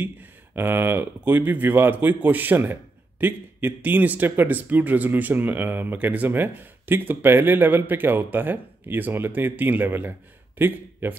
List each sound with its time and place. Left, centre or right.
0.6 s speech: right